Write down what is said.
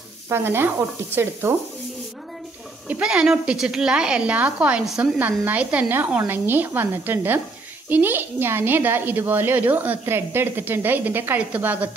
അപ്പം അങ്ങനെ ഒട്ടിച്ചെടുത്തു. ഇപ്പം ഞാൻ ഒട്ടിച്ചിട്ടുള്ള എല്ലാ കോയിൻസും നന്നായി തന്നെ ഉണങ്ങി വന്നിട്ടുണ്ട്. ഇനി ഞാൻ ഇതാ ഇതുപോലെ ഒരു ത്രെഡ് എടുത്തിട്ടുണ്ട്. ഇതിന്റെ കഴുത്ത് ഭാഗത്ത്.